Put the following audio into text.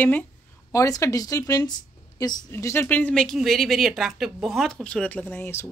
में। और इसका digital prints, इस digital prints making very very attractive, बहुत खूबसूरत लग रहा है ये सूट।